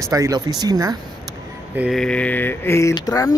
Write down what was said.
Está ahí la oficina. El trámite.